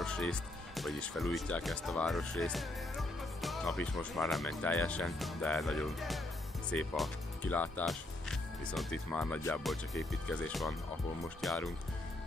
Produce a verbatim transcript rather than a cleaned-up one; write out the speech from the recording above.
Városrészt, vagyis felújítják ezt a városrészt. Nap is most már nem ment teljesen, de nagyon szép a kilátás, viszont itt már nagyjából csak építkezés van, ahol most járunk.